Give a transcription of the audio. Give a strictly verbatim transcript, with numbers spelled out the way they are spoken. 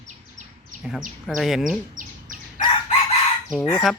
นะครับ ก็จะเห็น หูครับ